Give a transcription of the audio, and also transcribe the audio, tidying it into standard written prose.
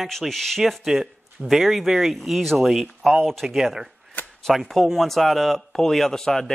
Actually shift it very, very easily all together. So I can pull one side up, pull the other side